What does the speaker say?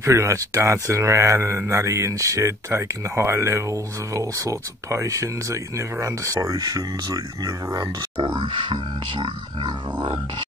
Pretty much dancing around in a nutty and shed, taking high levels of all sorts of potions that you never understand. Potions that you never understand. Potions that you never understand.